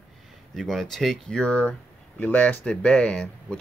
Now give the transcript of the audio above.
You're going to take your elastic band, which